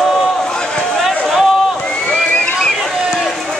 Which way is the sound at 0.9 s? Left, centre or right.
Centre.